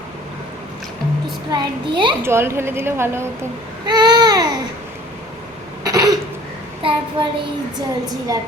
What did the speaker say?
একটু স্প্রাইট দিয়ে। জল ঢেলে দিলে ভালো হতো। হ্যাঁ, তারপরে এই জলজিরাটা।